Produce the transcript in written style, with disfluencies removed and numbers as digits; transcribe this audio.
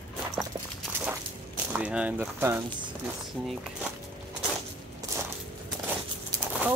Behind the fence, you sneak.